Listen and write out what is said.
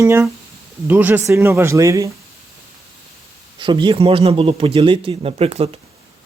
Дуже сильно важливі, щоб їх можна було поділити, наприклад,